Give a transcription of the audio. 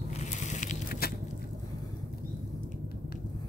(no speech)